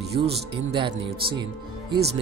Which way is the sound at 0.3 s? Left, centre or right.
Centre.